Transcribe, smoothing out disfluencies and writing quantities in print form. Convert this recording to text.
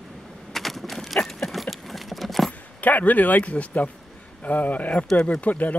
Cat really likes this stuff. After I put that